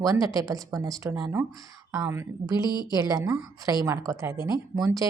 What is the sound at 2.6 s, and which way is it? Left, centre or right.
Speech, centre.